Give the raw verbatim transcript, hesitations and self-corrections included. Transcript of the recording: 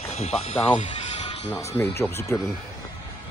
And back down, and that's me, job's a good one.